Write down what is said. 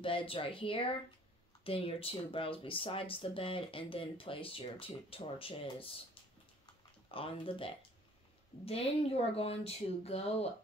Beds right here, then your two barrels besides the bed, and then place your two torches on the bed. Then you are going to go